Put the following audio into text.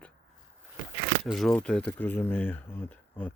Це жовта, я так розумію. От.